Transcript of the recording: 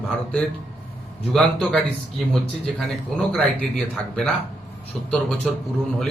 ভারতের যুগান্তকারী স্কিম হচ্ছে, যেখানে কোনো ক্রাইটেরিয়া থাকবে না, 70 বছর পূরণ হলে।